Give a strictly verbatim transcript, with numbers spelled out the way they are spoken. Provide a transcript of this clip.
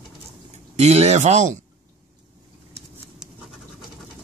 You live on.